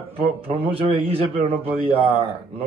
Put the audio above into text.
Por mucho que quise, pero no podía.